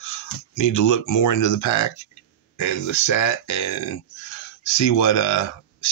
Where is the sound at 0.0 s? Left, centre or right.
Left.